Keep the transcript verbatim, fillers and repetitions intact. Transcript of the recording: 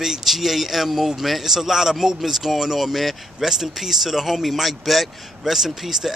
G A M movement. It's a lot of movements going on, man. Rest in peace to the homie Mike Beck. Rest in peace to